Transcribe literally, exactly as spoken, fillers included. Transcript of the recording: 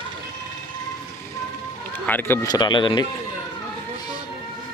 RK bulls రాలేదండి.